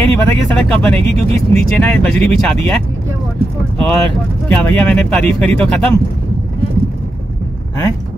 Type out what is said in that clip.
ये नहीं पता कि सड़क कब बनेगी, क्योंकि इस नीचे ना बजरी बिछा दी है। और क्या भैया मैंने तारीफ करी तो खत्म है।